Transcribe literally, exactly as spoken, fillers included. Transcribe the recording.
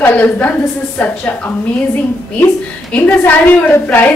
Colours தான். This is such a amazing piece. இந்த சாரியோட price.